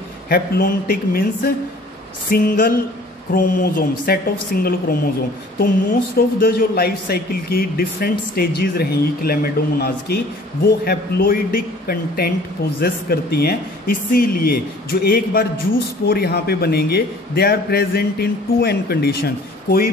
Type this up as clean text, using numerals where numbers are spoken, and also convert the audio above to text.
Haplontic means single chromosome, set of single chromosome. तो most of the जो life cycle की different stages रहेंगी क्लेमिडोमोनास की, वो हैप्लोइडिक कंटेंट पोजेस करती हैं। इसीलिए जो एक बार जूस्पोर यहाँ पे बनेंगे, they are present in 2n condition. कोई